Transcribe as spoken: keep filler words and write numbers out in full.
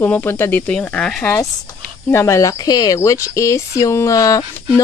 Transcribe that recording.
Pumupunta dito yung ahas na malaki, which is yung uh,